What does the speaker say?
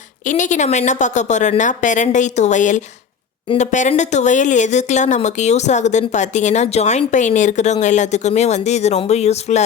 இன்றைக்கி நம்ம என்ன பார்க்க போகிறோன்னா பெரண்டை துவையல். இந்த பெரண்டை துவையல் எதுக்கெலாம் நமக்கு யூஸ் ஆகுதுன்னு பார்த்தீங்கன்னா, ஜாயிண்ட் பெயின் இருக்கிறவங்க எல்லாத்துக்குமே வந்து இது ரொம்ப யூஸ்ஃபுல்லாக.